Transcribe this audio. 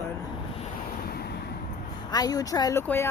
And you try look where you